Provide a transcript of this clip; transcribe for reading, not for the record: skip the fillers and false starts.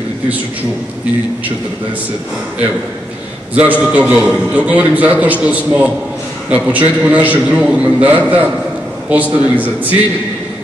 ili 1040 eura. Zašto to govorim? To govorim zato što smo na početku našeg drugog mandata postavili za cilj.